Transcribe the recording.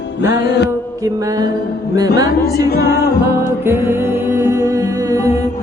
나의 옷깃만 매만지고.